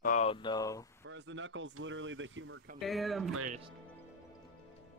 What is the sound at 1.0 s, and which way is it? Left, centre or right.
Speech, right.